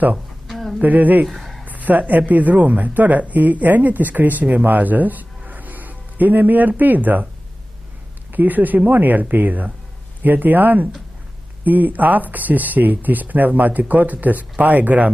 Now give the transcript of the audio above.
Δηλαδή θα επιδρούμε. Τώρα, η έννοια της κρίσιμης μάζας είναι μια ελπίδα και ίσως η μόνη ελπίδα. Γιατί αν η αύξηση της πνευματικότητας πάει γραμμικά,